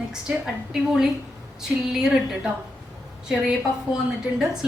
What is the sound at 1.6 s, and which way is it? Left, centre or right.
A woman's voice, centre.